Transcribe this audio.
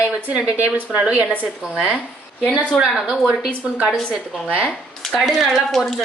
வச்சு 2 table spoon அளவு எண்ணெய் சேர்த்துக்கோங்க. எண்ணெய் சூடானதும் 1 டீஸ்பூன் கடுகு சேர்த்துக்கோங்க. கடுகு நல்லா பொரிஞ்ச.